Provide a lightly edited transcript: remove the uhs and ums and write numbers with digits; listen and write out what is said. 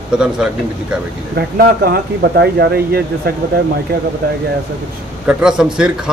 तदनुसार अग्रिम विधि कार्रवाई की जाएगी। घटना कहाँ की बताई जा रही है? जैसा कि बताया माइका का बताया गया, ऐसा कुछ? कटरा शमशेर।